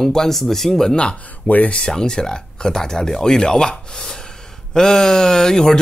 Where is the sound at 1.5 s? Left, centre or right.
Left.